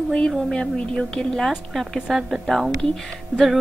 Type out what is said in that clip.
हुई वो मैं अब वीडियो के लास्ट में आपके साथ बताऊंगी। ज़रूर।